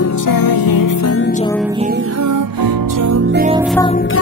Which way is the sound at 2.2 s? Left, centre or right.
Right.